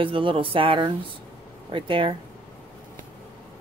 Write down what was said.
The little Saturns right there.